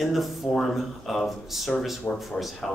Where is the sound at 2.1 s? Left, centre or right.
Left.